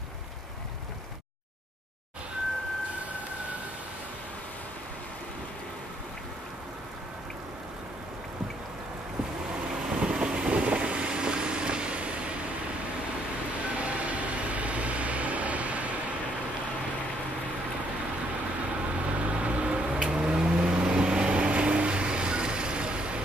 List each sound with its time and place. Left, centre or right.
9.8 s vehicle: right
13.8 s vehicle: right
19.2 s vehicle: right